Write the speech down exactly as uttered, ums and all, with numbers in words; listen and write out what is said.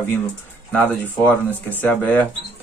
Vindo nada de fora, não esquecer aberto.